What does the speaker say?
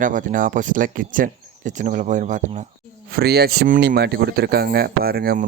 பார்த்தீங்கன்னா ஆப்போசிட்டில் கிச்சனுக்குள்ளே போய் பார்த்தோம்னா ஃப்ரீயாக சிம்னி மாட்டி கொடுத்துருக்காங்க பாருங்கள்.